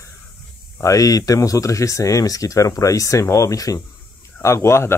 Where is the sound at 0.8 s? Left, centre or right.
Left.